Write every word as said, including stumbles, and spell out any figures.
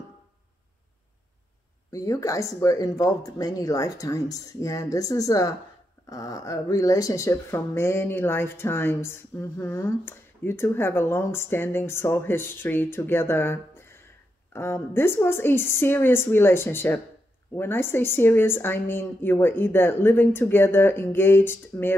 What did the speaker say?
You guys were involved many lifetimes. Yeah, this is a, a relationship from many lifetimes. Mm-hmm. You two have a long-standing soul history together. Um, this was a serious relationship. When I say serious, I mean you were either living together, engaged, married.